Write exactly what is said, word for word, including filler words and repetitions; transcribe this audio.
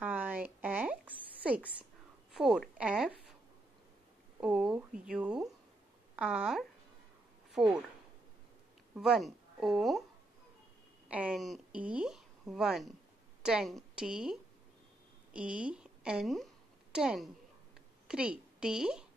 I X six, four F O U R four, one O N E one, ten T E N ten, three T.